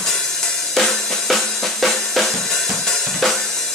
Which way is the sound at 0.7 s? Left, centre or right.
Centre.